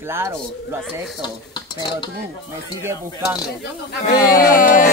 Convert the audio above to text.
Claro, lo acepto, pero tú me sigues buscando.